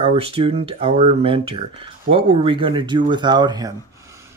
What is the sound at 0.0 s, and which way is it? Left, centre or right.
Speech, centre.